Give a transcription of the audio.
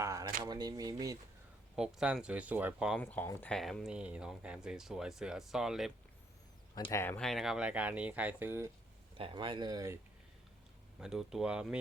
ป่านะครับ วันนี้มีมีด พกสั้นสวยๆ พร้อมของแถมนี่ของแถมสวยๆ เสือซ่อนเล็บ มันแถมให้นะครับ รายการนี้ใครซื้อแถมให้เลย มาดูตัวมีด